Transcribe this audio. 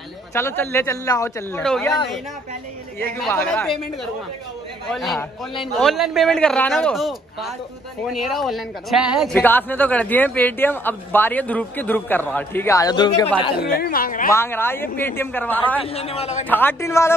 चलो चल ले, चल ले, आओ चल ले। हो गया ये क्यों भाग रहा है? पेमेंट करूंगा ऑनलाइन पेमेंट कर रहा है ना वो। फोन ये रहा, ऑनलाइन कर रहा। विकास ने तो कर दिए पेटीएम, अब बारी है ध्रुव की, ध्रुव कर रहा है। ठीक है आजा ध्रुव के पास चल रहा है, मांग रहा है ये पेटीएम करवा रहा है। 13 वाला।